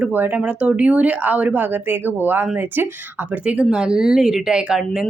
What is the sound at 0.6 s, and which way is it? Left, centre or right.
Speech, right.